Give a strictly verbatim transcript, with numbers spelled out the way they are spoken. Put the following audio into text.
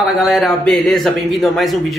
Fala galera, beleza? Bem-vindo a mais um vídeo.